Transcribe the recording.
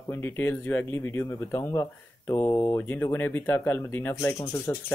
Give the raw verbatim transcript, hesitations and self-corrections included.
आपको in details जो अगली वीडियो में बताऊंगा। तो जिन लोगों ने अभी तक अल मदीना फलाही कौंसिल सब्सक्राइब।